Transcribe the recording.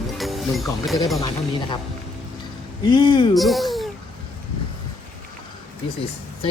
หนึ่งกล่องก็จะได้ประมาณเท่านี้นะครับ Ew, look. This is.